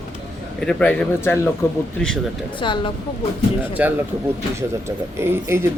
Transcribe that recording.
এটা প্রাইস হবে 4,32,000 টাকা। 4,32,000। হ্যাঁ, 4,32,000 টাকা। এই যে।